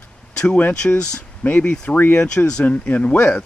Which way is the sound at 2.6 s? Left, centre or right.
Left.